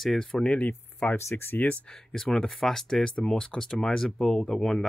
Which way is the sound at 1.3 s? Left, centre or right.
Left.